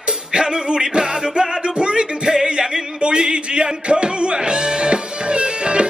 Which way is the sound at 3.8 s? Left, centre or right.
Right.